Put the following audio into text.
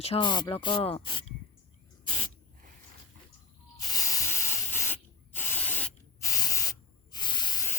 ชอบแล้วก็